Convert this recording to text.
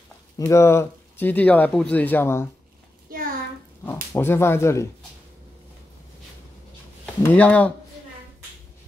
你的基地要来布置一下吗？要啊。啊，我先放在这里。你一样要。